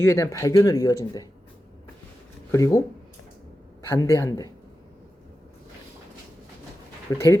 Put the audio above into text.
이유에 대한 발견으로 이어진대. 그리고 반대한대. 그리고 대립.